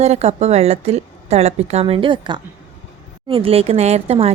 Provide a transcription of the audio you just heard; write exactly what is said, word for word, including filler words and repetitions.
ഒന്നര കപ്പ് വെള്ളത്തിൽ തിളപ്പിക്കാൻ വേണ്ടി വെക്കാം. ഇനി ഇതിലേക്ക് നേരത്തെ മാറ്റി.